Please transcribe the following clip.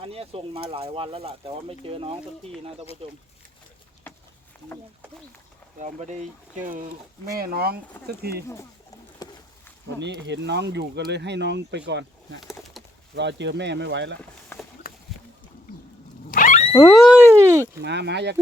อันนี้ส่งมาหลายวันแล้วล่ะ แต่ว่าไม่เจอน้องสักทีนะท่านผู้ชม เราไม่ได้เจอแม่น้องสักที วันนี้เห็นน้องอยู่ก็เลยให้น้องไปก่อนนะ รอเจอแม่ไม่ไหวแล้ว เฮ้ย มามาอย่า